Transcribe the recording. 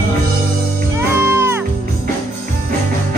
Yeah!